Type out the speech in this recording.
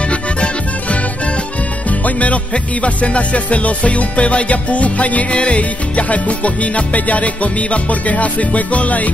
Oimérõ he'íva che ndachecelósoi upéva ijapu ha iñe'ẽ rei, jahayhúko hína pe jarekomíva porque hasykue ko la.